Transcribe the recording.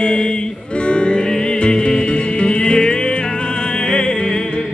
Free. Yeah.